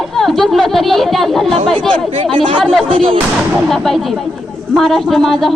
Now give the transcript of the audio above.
जिंकलो तरी इतिहास घडला पाहिजे आणि हारलो तरी इतिहास घडला पाहिजे. महाराष्ट्र माझा.